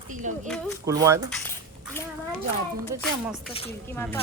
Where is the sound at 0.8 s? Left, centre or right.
Centre.